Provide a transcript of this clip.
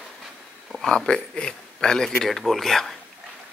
वहाँ पे एक पहले की डेट बोल गया मैं।